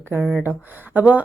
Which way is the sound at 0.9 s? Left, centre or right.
Right.